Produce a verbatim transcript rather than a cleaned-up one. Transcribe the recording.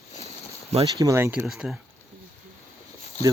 Бачиш, який маленький росте.